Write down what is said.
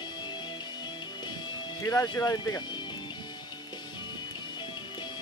Ҫырай, ҫырай ӗнтӗ.